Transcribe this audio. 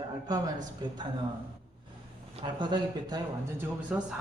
알파 마이너스 베타는 알파 더하기 베타의 완전 제곱에서.